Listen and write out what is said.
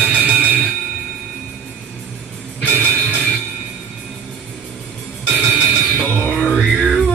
Are you